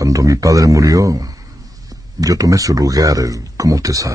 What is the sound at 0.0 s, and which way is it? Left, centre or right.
Speech, right.